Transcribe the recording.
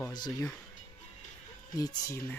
Показую. І ціни.